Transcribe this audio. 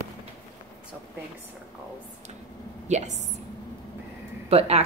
So big circles. Yes. But